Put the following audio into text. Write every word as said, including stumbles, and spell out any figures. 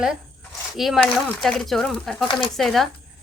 ഈ മണ്ണും ചകിരിച്ചോറും ഒക്കെ മിക്സ് ചെയ്ത.